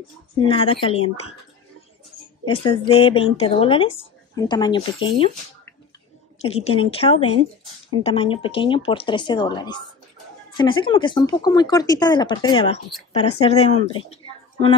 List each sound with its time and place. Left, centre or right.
0.4 s speech: centre
2.4 s speech: centre